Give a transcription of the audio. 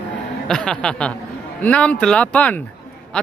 68.